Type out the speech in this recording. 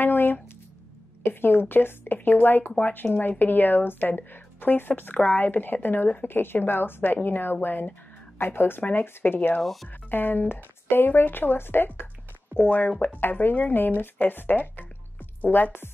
Finally, if you like watching my videos, then please subscribe and hit the notification bell so that you know when I post my next video. And stay Rachelistic, or whatever your name is, istic. Let's